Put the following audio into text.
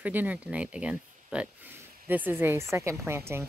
For dinner tonight again, but this is a second planting.